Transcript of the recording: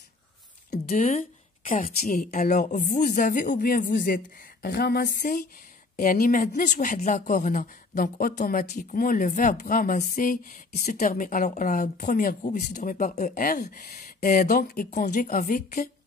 De quartier. Alors, vous avez ou bien vous êtes ramassé, يعني ما عندناش واحد l'accord هنا. Donc automatiquement le verbe ramasser, il se termine, alors le premier groupe, il se termine par ER et donc il conjugue avec.